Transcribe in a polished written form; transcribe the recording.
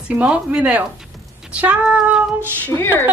Próximo video. Ciao! Cheers!